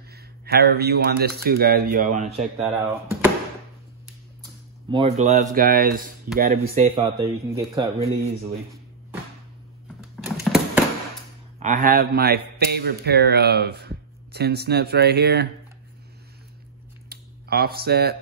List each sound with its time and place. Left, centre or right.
0.1 s a man's voice: right
2.6 s speech: centre
4.8 s a man's voice: centre
7.0 s speech: centre
9.9 s a sound: centre
11.6 s a man's voice: right
17.1 s a sound: right